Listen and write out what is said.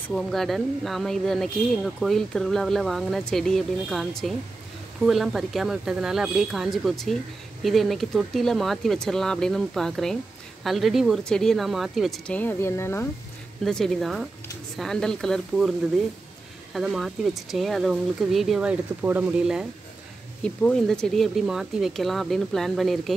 Home garden. நாம் இது அன்றைக்கி எங்கள் கோயில் திருவிழாவில் வாங்கின செடி அப்படின்னு காமிச்சேன். பூவெல்லாம் பறிக்காமல் விட்டதுனால அப்படியே காஞ்சி போச்சு. இது இன்றைக்கி தொட்டியில் மாற்றி வச்சிடலாம் அப்படின்னு பார்க்குறேன். ஆல்ரெடி ஒரு செடியை நான் மாற்றி வச்சுட்டேன். அது என்னென்னா இந்த செடி தான். சாண்டல் கலர் பூ இருந்தது, அதை மாற்றி வச்சுட்டேன். அதை உங்களுக்கு வீடியோவாக எடுத்து போட முடியல. இப்போது இந்த செடியை எப்படி மாற்றி வைக்கலாம் அப்படின்னு பிளான் பண்ணியிருக்கேன்.